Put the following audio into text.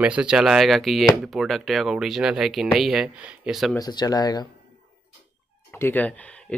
Message चला आएगा कि ये एमबी प्रोडक्ट है, ओरिजिनल है कि नहीं है, ये सब मैसेज चला आएगा, ठीक है।